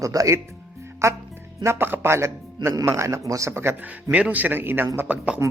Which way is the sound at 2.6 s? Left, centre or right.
Right.